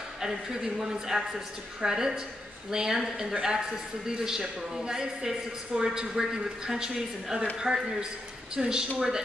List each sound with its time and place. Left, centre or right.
0.2 s speech: centre